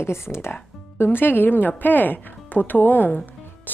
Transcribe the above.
되겠습니다. 음색 이름 옆에 보통